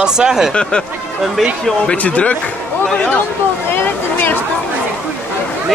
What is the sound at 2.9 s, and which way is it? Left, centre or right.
Speech, centre.